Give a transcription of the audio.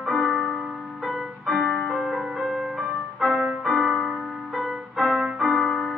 (no speech)